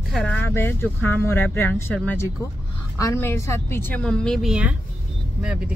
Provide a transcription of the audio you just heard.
खराब है, जुकाम हो रहा है प्रियांक शर्मा जी को। और मेरे साथ पीछे मम्मी भी हैं, मैं अभी।